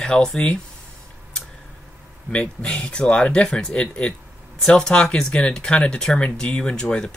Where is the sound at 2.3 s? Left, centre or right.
Centre.